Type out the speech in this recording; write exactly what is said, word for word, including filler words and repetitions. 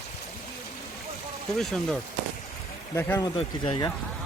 খুবই সুন্দর, দেখার মতো একটি জায়গা।